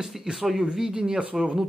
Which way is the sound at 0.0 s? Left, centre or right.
Centre.